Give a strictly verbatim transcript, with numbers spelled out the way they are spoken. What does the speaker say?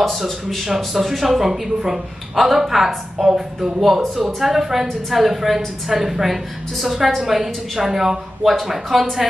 Subscription subscription from people from other parts of the world. So tell a friend to tell a friend to tell a friend to subscribe to my YouTube channel, watch my content.